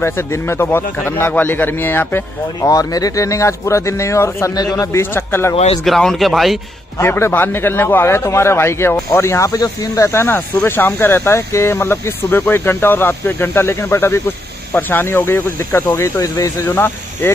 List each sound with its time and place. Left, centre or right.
0.0 s speech: left
2.6 s speech: left
4.7 s a man's voice: left
5.9 s a man's voice: centre
7.0 s a man's voice: left
9.5 s speech: left
10.1 s speech: left
16.0 s speech: left
16.6 s speech: left